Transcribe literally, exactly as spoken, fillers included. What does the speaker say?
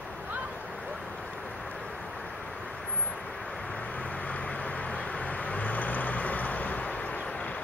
(no speech)